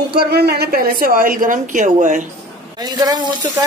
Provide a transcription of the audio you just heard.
Cooker में मैंने पहले से ऑयल गरम किया हुआ है। ऑयल गरम हो चुका।